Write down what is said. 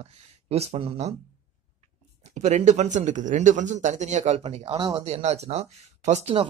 Use பண்ணோம்னா, இப்போ ரெண்டு ஃபங்க்ஷன் இருக்குது, ரெண்டு ஃபங்க்ஷன் தனித்தனியாக கால் பண்ணிக்க. ஆனால் வந்து என்ன ஆச்சுன்னா, ஃபஸ்ட்டு நான்